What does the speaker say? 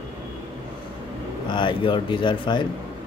your desired file.